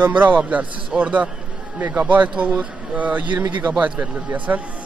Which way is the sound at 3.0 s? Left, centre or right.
Right.